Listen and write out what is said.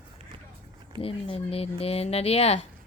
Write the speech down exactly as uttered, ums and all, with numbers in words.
เล่นเล่นเล่นเล่นนาเดีย.